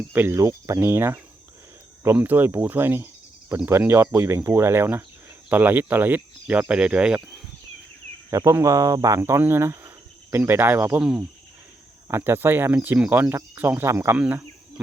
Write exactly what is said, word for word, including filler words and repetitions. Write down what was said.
เป็นลูกปานนี้นะ กลมถ้วยปูถ้วยนี่เปิ่นเผินยอดปุ๋ยเบ่งปูได้แล้วนะตอนละฮิตตอนละฮิตยอดไปเรื่อยๆครับ แต่ผมก็บางต้นอยู่นะ เป็นไปได้ว่าผม อาจจะใส่ให้มันชิมก่อนทักสองสามกำนะ